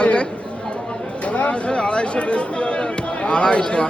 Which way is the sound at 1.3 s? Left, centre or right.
Left.